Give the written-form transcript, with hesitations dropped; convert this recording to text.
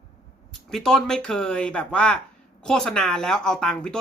พี่ต้นไม่เคยแบบว่าโฆษณาแล้วเอาตังค์พี่ต้น